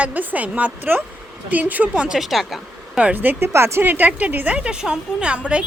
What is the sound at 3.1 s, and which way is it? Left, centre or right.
Speech, right.